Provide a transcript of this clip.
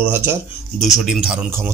15,200 ডিম ধারণ ক্ষমতা।